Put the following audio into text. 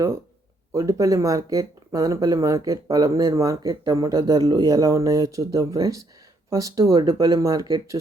Vaddipalli market, Madanapalle market, Palamaner market tomato ధరలు ఎలా ఉన్నాయో చూద్దాం friends. First Vaddipalli market.